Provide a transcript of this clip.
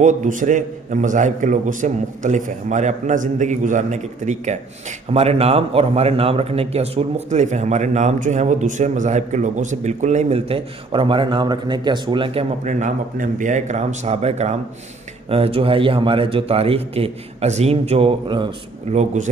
वो दूसरे मज़ाहिब के लोगों से मुख्तलिफ़ है। हमारे अपना ज़िंदगी गुजारने का एक तरीका है। हमारे नाम और हमारे नाम रखने के असूल मुख्तलिफ़ हैं। हमारे नाम जो हैं वो दूसरे मज़ाहिब के लोगों से बिल्कुल नहीं मिलते और हमारे नाम रखने के असूल हैं कि हम अपने नाम अपने अम्बिया कराम, सहाबा कराम जो है, ये हमारे जो तारीख़ के अज़ीम जो लोग गुज़रे।